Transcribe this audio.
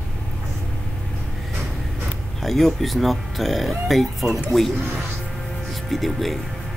I hope it's not paid for win, this video game.